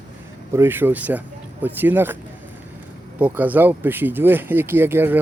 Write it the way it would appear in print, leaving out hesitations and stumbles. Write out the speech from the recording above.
Пройшовся по цінах, показав, пишіть ви, які, як я вже.